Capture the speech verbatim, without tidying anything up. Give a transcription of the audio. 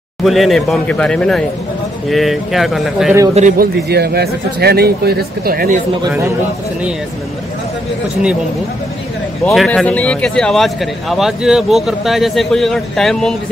बोलिए नहीं बम के बारे में ना, ये क्या करना चाहिए? उधर ही उधर ही बोल दीजिए, वैसे कुछ है नहीं, कोई रिस्क तो है नहीं इसमें, कोई बम बम कुछ नहीं है इसमें अंदर, कुछ नहीं बम बम बम ऐसा नहीं है कैसे आवाज करे, आवाज वो करता है जैसे कोई अगर टाइम बम किसी।